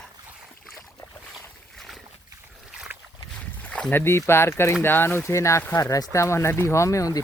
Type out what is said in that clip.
નદી પાર કરીને જવાનું છે ને આખા રસ્તામાં નદી હોમે ઊંધી.